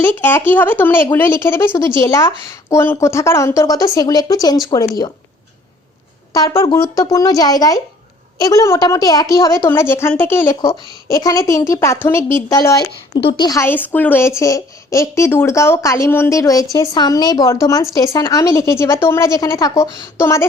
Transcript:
একই হবে, তোমরা এগুলোই লিখে দেবে, শুধু জেলা কোন কোথাকার অন্তর্গত সেগুলো একটু চেঞ্জ করে দিও। তারপর গুরুত্বপূর্ণ জায়গায়, এগুলো মোটামুটি একই হবে, তোমরা যেখান থেকেই লেখো। এখানে 3টি প্রাথমিক বিদ্যালয়, 2টি হাই স্কুল রয়েছে, একটি দুর্গা ও কালী মন্দির রয়েছে, সামনেই বর্ধমান স্টেশন আমি লিখেছি, বা তোমরা যেখানে থাকো তোমাদের।